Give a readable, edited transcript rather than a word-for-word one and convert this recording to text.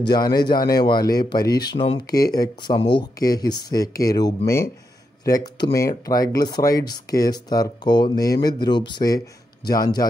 जाने जाने वाले परीक्षणों के एक समूह के हिस्से के रूप में रक्त में ट्राइग्लिसराइड्स के स्तर को नियमित रूप से जांचा।